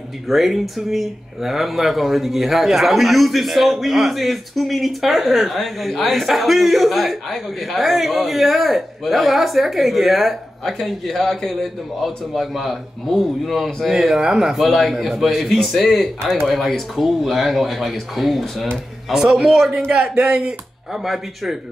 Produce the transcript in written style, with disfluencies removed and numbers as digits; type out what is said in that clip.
Degrading to me. Like, I'm not gonna really get hot. Yeah, like we use it too many terms. I ain't gonna get hot. I ain't gonna get hot. I ain't gonna get hot. But that's why I say I can't get hot. I can't get hot. I can't let them alter like my mood. You know what I'm saying? Yeah, I'm not. But like, if he said, I ain't gonna act like it's cool. I ain't gonna act like it's cool, son. So Morgan, god dang it. I might be tripping.